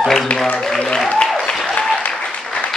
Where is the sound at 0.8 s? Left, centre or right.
Left.